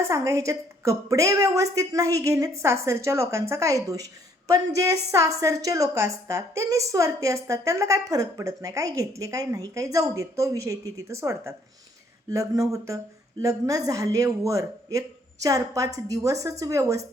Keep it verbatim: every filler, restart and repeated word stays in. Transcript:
सांगा, ह्याच्यात कपडे व्यवस्थित नाही घेण्यात सासरच्या लोकांचा काय दोष? पण जे सासरचे लोक असतात ते निस्वार्थी असतात, त्यांना काय फरक पडत नाही, काय घेतले काय नाही काय जाऊ देत, तो विषय ती तिथं सोडतात. लग्न होतं, लग्न झालेवर एक चार पाच दिवसच व्यवस्थित.